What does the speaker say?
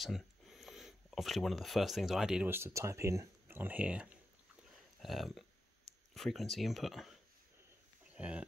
And obviously one of the first things I did was to type in on here frequency input.